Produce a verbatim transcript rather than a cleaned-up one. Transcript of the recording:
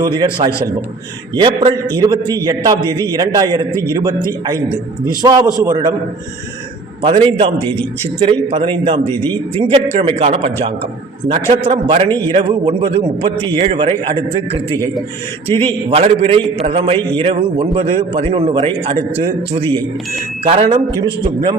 ஜோதிடர் சாய் செல்வம். ஏப்ரல் இருபத்தி எட்டாம் தேதி இரண்டாயிரத்தி இருபத்தி ஐந்து, விஸ்வாவசு வருடம் பதினைந்தாம் தேதி, சித்திரை பதினைந்தாம் தேதி திங்கட்கிழமைக்கான பஞ்சாங்கம். நட்சத்திரம் பரணி இரவு ஒன்பது முப்பத்தி ஏழு வரை, அடுத்து கிருத்திகை. திதி வளர்பிறை பிரதமை இரவு ஒன்பது பதினொன்று வரை, அடுத்து துதியை. கரணம் கிம்ஸ்துக்னம்.